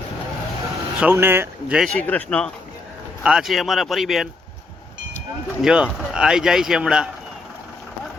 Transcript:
સૌને જય શ્રી કૃષ્ણ. આ છે અમારા પરિબેન, જો આઈ જાય છે હમણાં.